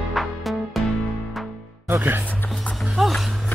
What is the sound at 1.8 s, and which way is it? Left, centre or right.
Music, right.